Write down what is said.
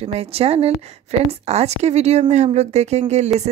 To my channel. Friends, आज के video में हम लोग देखेंगे लेसेस।